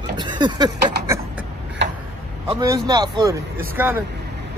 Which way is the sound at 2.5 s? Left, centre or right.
Centre.